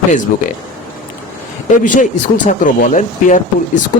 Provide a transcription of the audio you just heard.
ফেসবুকে। এ বিষয়ে স্কুল ছাত্র বলেন, পিয়ারপুর স্কুল।